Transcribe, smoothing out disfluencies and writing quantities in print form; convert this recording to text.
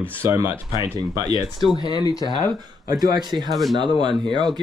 So much painting, but yeah, it's still handy to have. I do actually have another one here. I'll give